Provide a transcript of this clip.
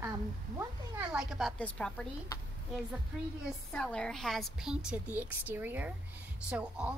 One thing I like about this property is the previous seller has painted the exterior, so all